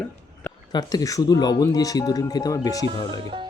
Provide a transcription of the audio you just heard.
তার থেকে শুধু লবণ দিয়ে সিদ্ধ ডিম খেতে আমার বেশি ভালো লাগে।